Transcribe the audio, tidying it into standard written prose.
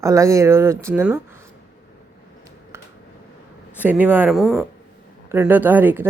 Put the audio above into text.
అలాగే ఈరోజు వచ్చిందను శనివారము 2వ తారీఖున.